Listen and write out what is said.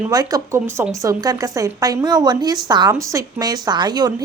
ไว้กับกรมส่งเสริมการเกษตรไปเมื่อวันที่ 30 เมษายน